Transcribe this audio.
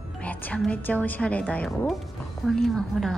めちゃめちゃおしゃれだよ。ここにはほら。